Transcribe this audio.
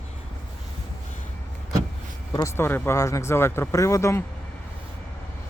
Просторий багажник з електроприводом.